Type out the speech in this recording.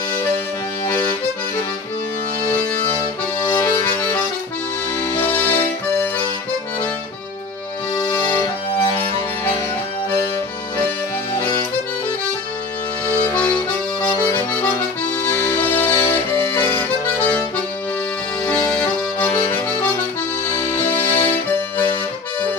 (no speech)